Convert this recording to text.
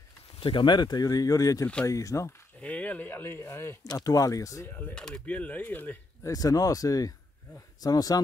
Ce che al merite, jodi ancje il paîs, no? Al è atualis. Al è biel, al è. E se no, sì. Se no san